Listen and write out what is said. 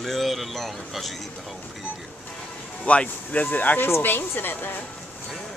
Little longer because you eat the whole pig. Like, does it actual? There's veins in it though. Yeah.